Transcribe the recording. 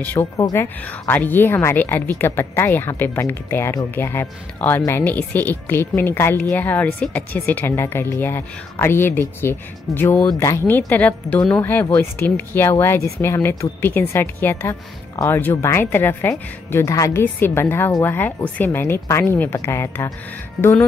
सोक हो गए और ये हमारे अरबी का पत्ता यहाँ पे बन के तैयार हो गया है। और मैंने इसे एक प्लेट में निकाल लिया है और इसे अच्छे से ठंडा कर लिया है। और ये देखिए, जो दाहिनी तरफ दोनों है वो स्टीम्ड किया हुआ है जिसमें हमने टूथपिक इंसर्ट किया था, और जो बाएं तरफ है जो धागे से बंधा हुआ है उसे मैंने पानी में पकाया था। दोनों।